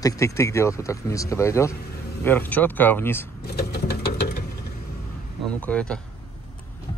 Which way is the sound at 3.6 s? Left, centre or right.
Left.